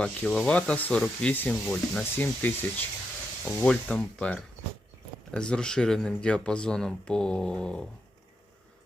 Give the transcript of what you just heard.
кВт 48 вольт на 7000 вольт ампер. З розширеним діапазоном по